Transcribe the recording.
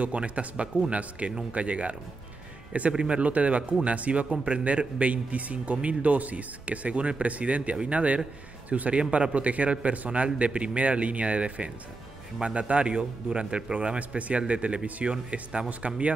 Con estas vacunas que nunca llegaron. Ese primer lote de vacunas iba a comprender 25.000 dosis que, según el presidente Abinader, se usarían para proteger al personal de primera línea de defensa. El mandatario, durante el programa especial de televisión Estamos Cambiando,